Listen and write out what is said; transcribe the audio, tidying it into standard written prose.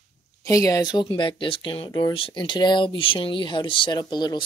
Hey guys, welcome back to SKM Outdoors, and today I'll be showing you how to set up a little